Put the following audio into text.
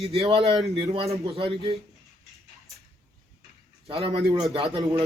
ఈ దేవాలయాన్ని నిర్మాణం కోసానికి చాలామంది కూడా దాతలు కూడా.